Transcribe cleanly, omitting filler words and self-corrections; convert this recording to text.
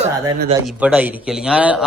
സാധാരണ ഇതാ ഇവിടെ ഇരിക്കല്. ഞാൻ.